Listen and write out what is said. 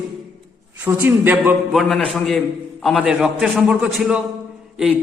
শচীন দেব বর্মনের সঙ্গে আমাদের রক্তের সম্পর্ক ছিল। এই।